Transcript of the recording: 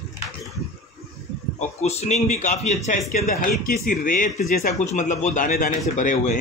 और कुशनिंग भी काफ़ी अच्छा है। इसके अंदर हल्की सी रेत जैसा कुछ, मतलब वो दाने दाने से भरे हुए हैं।